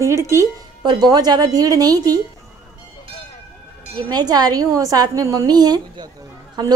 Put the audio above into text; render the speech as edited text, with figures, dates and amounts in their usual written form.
भीड़ थी पर बहुत ज़्यादा भीड़ नहीं थी। ये मैं जा रही हूँ और साथ में मम्मी हैं। हम लोग।